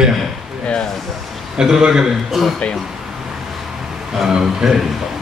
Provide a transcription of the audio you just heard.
അറിയാമോ? എത്ര പേർക്കറിയാം? കോട്ടയം. ഓക്കെ.